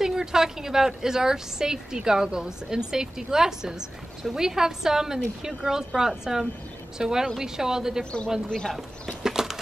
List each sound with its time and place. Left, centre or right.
0.0 s a woman's voice: centre
8.0 s a man's voice: left
9.2 s horse: centre